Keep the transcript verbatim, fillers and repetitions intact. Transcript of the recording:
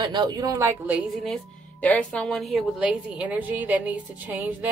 No, you don't like laziness. There is someone here with lazy energy that needs to change that.